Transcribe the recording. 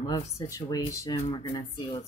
Love situation. We're going to see what's